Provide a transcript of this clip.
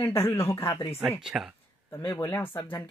Interview लूँ कहत रहिस हे। अच्छा। तो मैं बोले हूँ सब झन।